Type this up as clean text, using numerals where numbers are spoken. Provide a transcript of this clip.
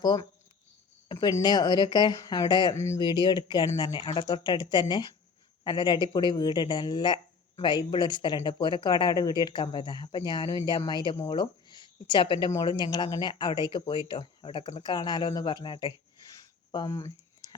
അപ്പോൾ പെണ്ണ് അവരൊക്കെ അവിടെ വീഡിയോ എടുക്കുകയാണെന്ന് പറഞ്ഞു. അവിടെ തൊട്ടടുത്ത് തന്നെ നല്ലൊരു അടിപൊളി വീടുണ്ട്, നല്ല വൈബുള്ളൊരു സ്ഥലമുണ്ട്. അപ്പോൾ ഓരൊക്കെ അവിടെ വീഡിയോ എടുക്കാൻ പോയതാണ്. അപ്പം ഞാനും എന്റെ അമ്മായിന്റെ മോളും ഇച്ചാപ്പന്റെ മോളും ഞങ്ങളങ്ങനെ അവിടേക്ക് പോയിട്ടോ, അവിടെയൊക്കെ ഒന്ന് കാണാമല്ലോ എന്ന് പറഞ്ഞാട്ടെ. അപ്പം.